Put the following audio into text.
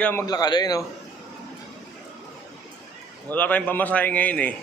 Kaya maglakad eh, no? Wala tayong pamasahe ngayon eh.